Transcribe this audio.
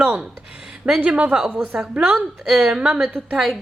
Blond. Będzie mowa o włosach blond. Mamy tutaj